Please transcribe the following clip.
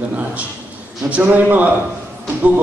Da naći. Znači ona je imala dugo